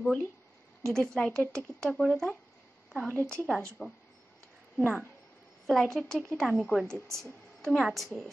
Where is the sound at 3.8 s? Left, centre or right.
Centre.